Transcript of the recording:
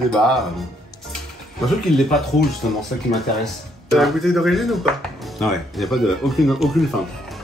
Débat. Moi, je trouve qu'il l'est pas trop, justement, c'est ça qui m'intéresse. La bouteille d'origine ou pas? Ah ouais, il n'y a pas de aucune feinte.